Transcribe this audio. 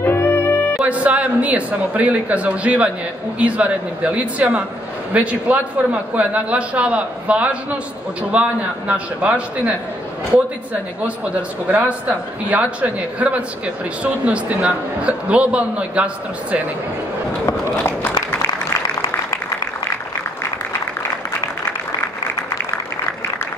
Ovaj sajam nije samo prilika za uživanje u izvanrednim delicijama, već i platforma koja naglašava važnost očuvanja naše baštine, poticanje gospodarskog rasta i jačanje hrvatske prisutnosti na globalnoj gastrosceni.